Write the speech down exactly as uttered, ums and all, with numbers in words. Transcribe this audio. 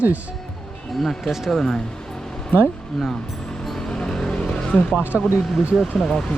না, ক্যাশ টাকা তো নাই। নাই? না। পাঁচটা কোটি একটু বেশি যাচ্ছে না কাকু?